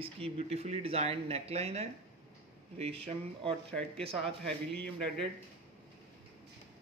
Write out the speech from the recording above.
इसकी beautifully design neckline है, रेशम और थ्रेड के साथ हैवीली एम्ब्रॉयडर्ड।